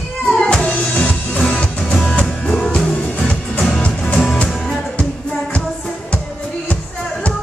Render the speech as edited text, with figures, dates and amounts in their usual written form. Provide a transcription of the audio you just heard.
Now the big black horse said,